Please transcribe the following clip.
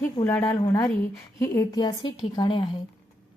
उलाढाल होणारी ही ऐतिहासिक ठिकाणे आहेत.